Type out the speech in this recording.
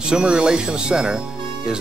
Consumer Relations Center is